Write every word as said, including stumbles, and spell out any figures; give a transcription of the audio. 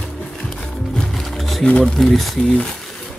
To see what we receive.